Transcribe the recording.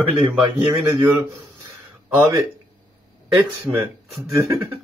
Öyleyim bak, yemin ediyorum. Abi et mi?